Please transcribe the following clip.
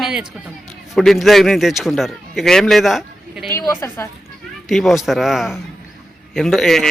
తెచ్చుకుంటాం. ఫుడ్ ఇంటి దగ్గర నుంచి తెచ్చుకుంటారు. ఇక్కడ ఏం లేదా? టీ పోస్తారు సార్. టీ పోస్తారా? ఎన్ని?